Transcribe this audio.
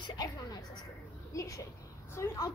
Everyone knows the score. Literally. Soon I'll.